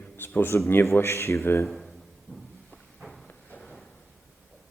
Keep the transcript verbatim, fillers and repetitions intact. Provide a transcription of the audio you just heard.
w sposób niewłaściwy.